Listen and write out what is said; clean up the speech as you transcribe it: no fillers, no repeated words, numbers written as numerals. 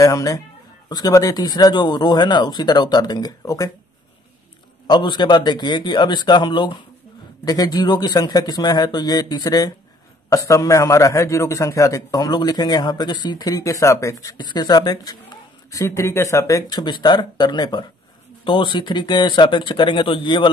हमने। उसके बाद ये तीसरा जो रो है ना उसी तरह उतार देंगे। ओके, अब उसके बाद देखिए कि अब इसका हम लोग देखिए जीरो की संख्या किसमें है, तो ये तीसरे स्तंभ में हमारा है जीरो की संख्या अधिक, तो हम लोग लिखेंगे यहाँ पे कि C3 के सापेक्ष, किसके सापेक्ष, C3 के सापेक्ष विस्तार करने पर। तो C3 के सापेक्ष करेंगे तो ये वाला।